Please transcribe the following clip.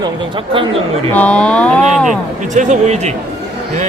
엄청 착한 동물이야. 아. 얘네 이제 이 채소 보이지? 얘네.